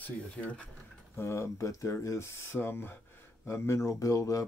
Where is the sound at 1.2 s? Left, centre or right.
Left.